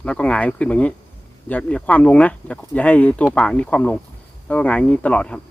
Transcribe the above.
แล้วก็หงายขึ้นแบบนี้ อย่าคว่ำลงนะอย่าให้ตัวปากนี่คว่ำลง แล้วก็หงายอย่างนี้ตลอดครับ